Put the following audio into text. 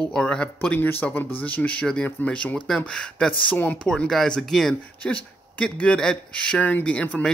Or have putting yourself in a position to share the information with them. That's so important, guys. Again, just get good at sharing the information.